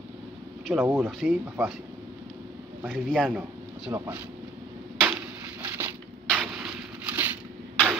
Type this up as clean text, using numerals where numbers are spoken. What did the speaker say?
Mucho laburo, así, más fácil. Más liviano, hacerlo fácil.